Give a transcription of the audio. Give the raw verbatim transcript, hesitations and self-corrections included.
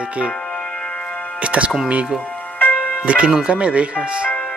De que estás conmigo, de que nunca me dejas.